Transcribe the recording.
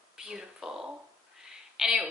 Beautiful. And it